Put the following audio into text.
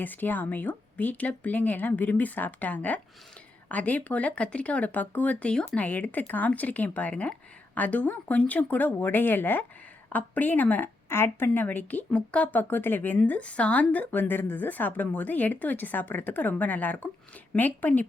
டேஸ்டியாக அமையும். வீட்டில் பிள்ளைங்க எல்லாம் விரும்பி சாப்பிட்டாங்க. அதே போல் கத்திரிக்காயோட பக்குவத்தையும் நான் எடுத்து காமிச்சிருக்கேன் பாருங்கள். அதுவும் கொஞ்சம் கூட உடையலை. அப்படியே நம்ம ஆட் பண்ண வடிக்கு முக்கால் பக்குவத்தில் வெந்து சாந்து வந்திருந்தது. சாப்பிடும்போது எடுத்து வச்சு சாப்பிட்றதுக்கு ரொம்ப நல்லாயிருக்கும். மேக் பண்ணி.